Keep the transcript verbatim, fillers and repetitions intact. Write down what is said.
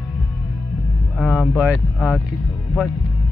Um, but uh, but.